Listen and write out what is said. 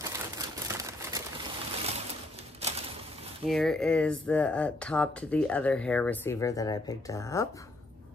Here is the top to the other hair receiver that I picked up.